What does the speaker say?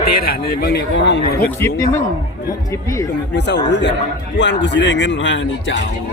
เตะฐานนี่บางนี่เขาห้องหัว 60 นี่มึง 60 ดิ มื้อเช้าคือกัน กูว่ากูสิได้เงินมานี่เจ้า